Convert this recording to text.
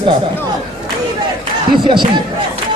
Dice así.